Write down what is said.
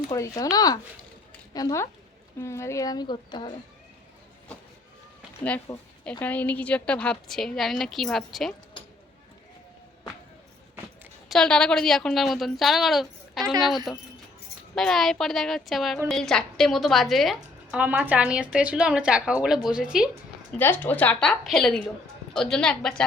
করে দিতে হবে না, এরম ধর, এদিকে এরমই করতে হবে। দেখো এখানে ইনি কিছু একটা ভাবছে, জানি না কি ভাবছে। চল টাটা করে দিই এখনকার মতন, টাটা করো এখনকার মতো, বাই বাই, পরে দেখা হচ্ছে আবার। এখন 4টে মতো বাজে, আমার মা চা নিয়ে আসতে গেছিলো, আমরা চা খাবো বলে বসেছি। জাস্ট ও চাটা ফেলে দিল, ওর জন্য একবার চা।